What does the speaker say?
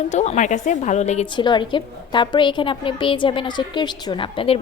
কিন্তু আমার কাছে ভালো লেগেছিলো আর কি। তারপরে এখানে আপনি পেয়ে যাবেন হচ্ছে কিডস জোন। আপনাদের।